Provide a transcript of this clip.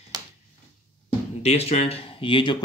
dear student, ये जो